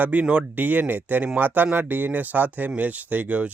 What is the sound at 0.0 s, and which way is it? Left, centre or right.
Speech, right.